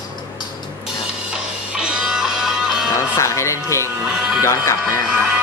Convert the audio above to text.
แล้วสั่งให้เล่นเพลงย้อนกลับนะครับ